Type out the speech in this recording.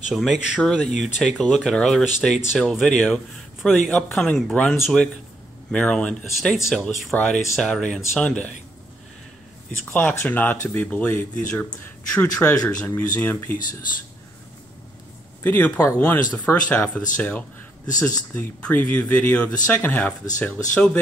So make sure that you take a look at our other estate sale video for the upcoming Brunswick, Maryland estate sale this Friday, Saturday, and Sunday. These clocks are not to be believed. These are true treasures and museum pieces. Video part one is the first half of the sale. This is the preview video of the second half of the sale. It's so big.